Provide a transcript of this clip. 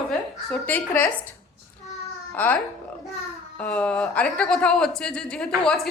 হবে, so take rest. আর আরেকটা কথাও হচ্ছে যে যেহেতু ও আজকে